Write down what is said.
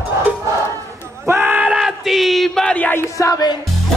Para ti, María Isabel.